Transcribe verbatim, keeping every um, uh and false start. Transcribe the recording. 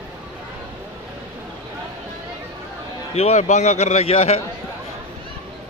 ये भाई बांगा कर रहा क्या है।